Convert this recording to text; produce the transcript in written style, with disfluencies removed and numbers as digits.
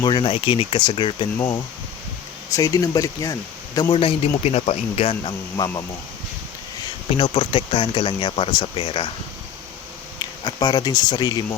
More na naikinig ka sa girlfriend mo, sa'yo din ang balik niyan. The more na hindi mo pinapakinggan ang mama mo. Pinoprotektahan ka lang niya para sa pera. At para din sa sarili mo.